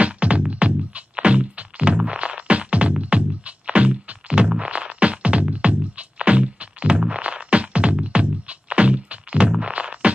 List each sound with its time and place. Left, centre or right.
0.0 s music: right